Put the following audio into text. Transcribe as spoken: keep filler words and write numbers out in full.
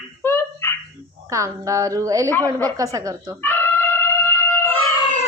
Kangaroo. Elephant बघ कसा करतो.